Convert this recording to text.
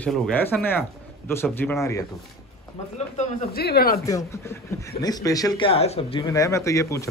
Special हो गया ऐसा नया जो सब्जी बना रही है तू? मतलब तो मैं सब्जी नहीं बनाती हूँ। नहीं, स्पेशल क्या है सब्जी में नया, मैं तो ये पूछ।